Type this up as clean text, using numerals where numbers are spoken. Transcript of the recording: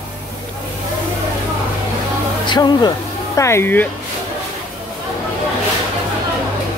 蛏子、带鱼。